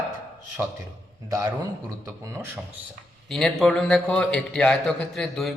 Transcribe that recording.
17। দারুণ গুরুত্বপূর্ণ সমস্যা। তিনের প্রবলেম দেখো, একটি আয়তক্ষেত্রের দৈর্ঘ্য।